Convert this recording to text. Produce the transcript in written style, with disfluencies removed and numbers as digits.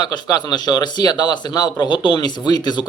Також вказано, що Росія дала сигнал про готовність вийти з